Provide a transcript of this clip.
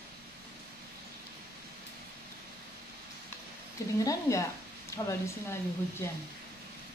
Kedengeran nggak kalau di sini lagi hujan?